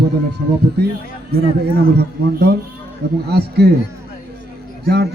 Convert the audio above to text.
দলের সভাপতি জনাব এনামুল হক মণ্ডল এবং আজকে যার।